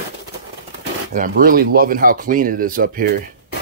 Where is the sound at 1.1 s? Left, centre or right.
Right.